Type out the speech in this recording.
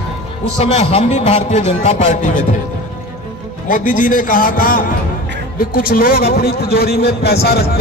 उस समय हम भी भारतीय जनता पार्टी में थे। मोदी जी ने कहा था कि कुछ लोग अपनी तिजोरी में पैसा रखते।